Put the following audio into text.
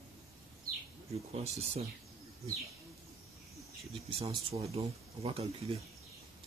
Je crois que c'est ça. Oui. C'est 10 puissance 3. Donc, on va calculer.